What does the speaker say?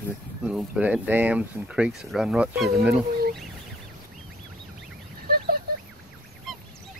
The little dams and creeks that run right through the middle.